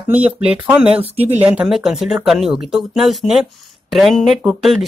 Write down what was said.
में ये प्लेटफॉर्म है उसकी भी लेंथ हमें कंसिडर करनी होगी। तो उतना इसने ट्रेन ने टोटल।